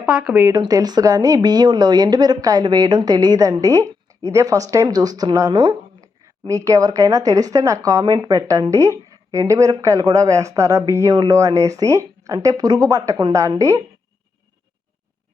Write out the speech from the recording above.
పాకు వేయడం తెలుసు కానీ బియ్యంలో ఎండుమిరపకాయలు వేయడం తెలియదండి. ఇదే ఫస్ట్ టైం చూస్తున్నాను. మీకు ఎవరికైనా తెలిస్తే నాకు కామెంట్ పెట్టండి, ఎండుమిరపకాయలు కూడా వేస్తారా బియ్యంలో అనేసి, అంటే పురుగు పట్టకుండా అండి.